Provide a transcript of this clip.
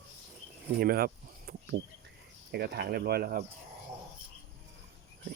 นี่เห็นไหมครับผมปลูก ในกระถางเรียบร้อยแล้วครับ